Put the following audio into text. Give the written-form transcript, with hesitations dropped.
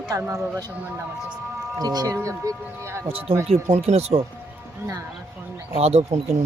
তার মা বাবা সম্মান আমার কাছে ঠিক সেরকম। আচ্ছা, তুমি কি ফোন কিনেছো? না, আমার ফোন নাই। আদৌ ফোন কিনো?